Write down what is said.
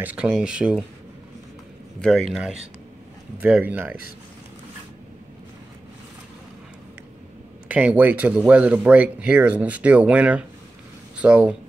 Nice clean shoe. Very nice. Very nice. Can't wait till the weather to break. Here is still winter. So